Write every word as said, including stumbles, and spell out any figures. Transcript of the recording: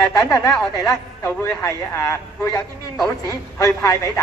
等陣咧，我哋咧就會係誒、會有啲面帽紙去派俾大。